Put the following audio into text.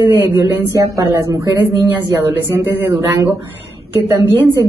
De violencia para las mujeres, niñas y adolescentes de Durango, que también se